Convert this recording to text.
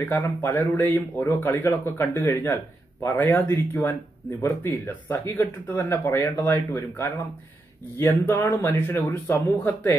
കാരണം പലരുടെയും ഓരോ കളികളൊക്കെ കണ്ടു കഴിഞ്ഞാൽ പറയാതിരിക്കുവാൻ നിവൃത്തിയില്ല, സഹികെട്ടിട്ട് തന്നെ പറയേണ്ടതായിട്ട് വരും. കാരണം എന്താണ് മനുഷ്യനെ, ഒരു സമൂഹത്തെ.